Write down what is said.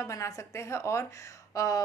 बना सकते हैं और।